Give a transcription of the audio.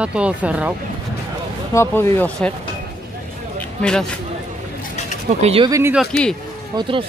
Está todo cerrado. No ha podido ser. Mirad. Porque yo he venido aquí otros.